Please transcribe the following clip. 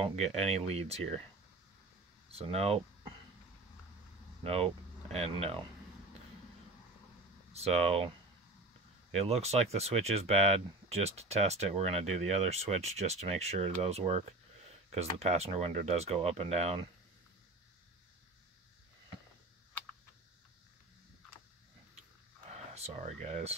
Don't get any leads here. So nope, nope, and no. So it looks like the switch is bad. Just to test it, we're going to do the other switch just to make sure those work, because the passenger window does go up and down. Sorry guys.